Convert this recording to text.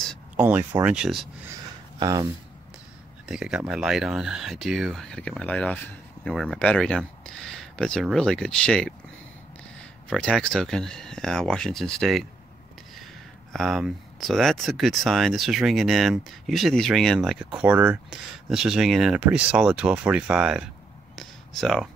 Only 4 inches. I think I got my light on. I do. I gotta get my light off and wear my battery down. But it's in really good shape for a tax token, Washington State. So that's a good sign. This was ringing in. Usually these ring in like a quarter. This was ringing in a pretty solid 1245. So.